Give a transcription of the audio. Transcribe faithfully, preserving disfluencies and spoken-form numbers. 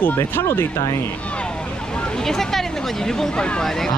메탈로 돼 있다잉. 이게 색깔 있는 건 일본 걸 거야, 내가.